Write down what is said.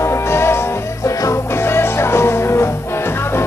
This, so come resist.